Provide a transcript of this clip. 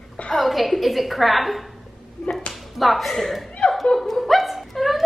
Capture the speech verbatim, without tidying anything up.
Oh, okay. Is it crab? No. Lobster. No. What? I don't